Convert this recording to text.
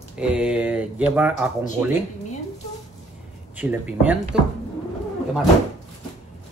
Lleva ajonjolí. Chile pimiento. Chile pimiento. ¿Qué más?